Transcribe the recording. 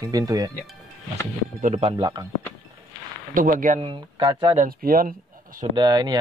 Pintu ya. Ya. Masing pintu depan belakang. Untuk bagian kaca dan spion sudah ini ya.